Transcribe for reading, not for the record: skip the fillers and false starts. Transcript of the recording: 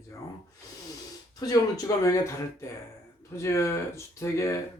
그죠? 토지 건물주가 명의가 다를 때 토지 주택의